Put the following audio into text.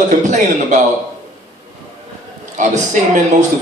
Complaining about are the same men most of